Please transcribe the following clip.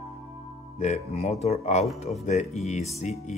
the motor out of the ESC.